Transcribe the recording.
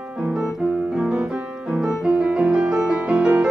(no speech)